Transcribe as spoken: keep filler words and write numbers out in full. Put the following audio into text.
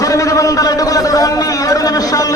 ఎనిమిది వందల అడుగుల దూరాన్ని ఏడు నిమిషాల్లో.